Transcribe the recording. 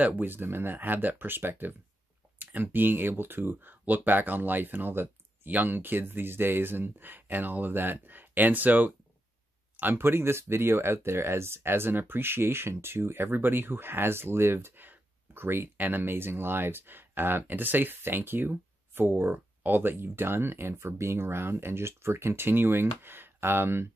That wisdom and that have that perspective and being able to look back on life and all the young kids these days and all of that. And so I'm putting this video out there as an appreciation to everybody who has lived great and amazing lives, and to say thank you for all that you've done and for being around and just for continuing.